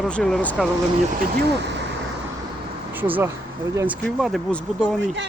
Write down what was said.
Старожили розказували мені таке діло, що за радянської влади був збудований.